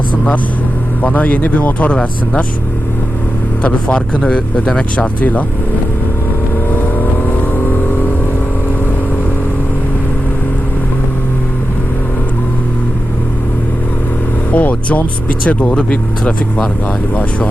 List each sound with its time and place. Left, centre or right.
1.0 s speech: left
3.6 s speech: left
5.2 s speech: left
6.7 s vehicle: left
14.5 s speech: left